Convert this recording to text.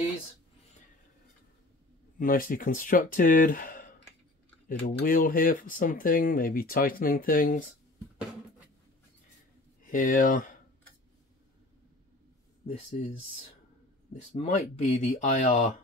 Nicely constructed. Little wheel here for something, maybe tightening things. Here, this might be the IR.